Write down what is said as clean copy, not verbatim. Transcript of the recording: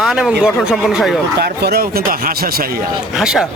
মান এবং গঠন সম্পন্ন শাহিওয়াল। তারপরেও কিন্তু হাসা শাহিওয়াল। হাসা?